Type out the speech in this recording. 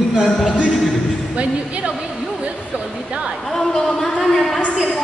날 반드시 죽게 될 것이다. When you eat of it, you will surely die. Kalau engkau memakannya, pasti engkau